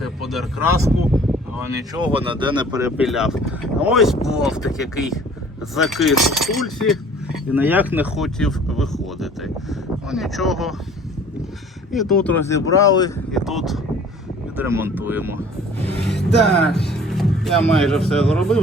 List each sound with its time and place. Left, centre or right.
0.0 s a sound: centre
1.9 s speech: centre
2.1 s speech: centre
3.0 s speech: centre
11.9 s speech: centre
13.3 s speech: centre
16.0 s speech: centre